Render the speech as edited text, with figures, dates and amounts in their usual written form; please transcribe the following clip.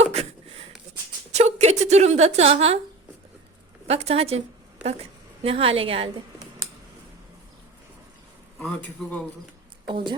Çok kötü durumda Taha. Bak Taha'cığım, bak ne hale geldi. Aha, köpük oldu. Olacak.